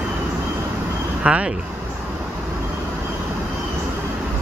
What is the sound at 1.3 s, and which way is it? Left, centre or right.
Speech, right.